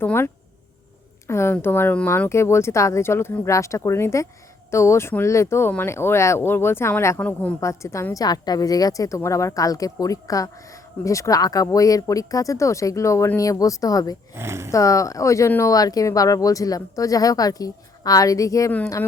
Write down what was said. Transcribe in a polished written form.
তোমার মানুকে বলছি তাড়াতাড়ি চলো তুমি ব্রাশটা করে নিতে। তো ও শুনলে তো মানে ও বলছে আমার এখনও ঘুম পাচ্ছে। তো আমি বলছি 8টা বেজে গেছে, তোমার আবার কালকে পরীক্ষা, বিশেষ করে আঁকা বইয়ের পরীক্ষা আছে, তো সেইগুলো আবার নিয়ে বসতে হবে। তা ওই জন্য আর কি আমি বারবার বলছিলাম। তো যাই হোক আর কি। আর এদিকে আমি।